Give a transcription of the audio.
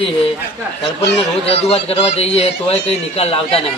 સરપંચને રોજ રજૂઆત કરવા જઈએ તોય કઈ નિકાલ લાવતા નહીં.